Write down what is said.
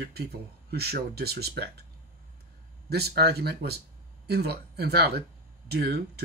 People who showed disrespect. This argument was invalid due to